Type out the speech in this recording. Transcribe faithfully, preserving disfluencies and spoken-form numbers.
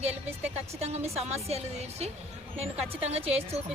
గెలిపిస్తే ఖచ్చితంగా మీ సమస్యలు తీర్చి నేను ఖచ్చితంగా చేసి చూపిస్తాను.